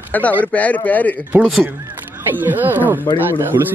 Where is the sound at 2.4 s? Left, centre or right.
Right.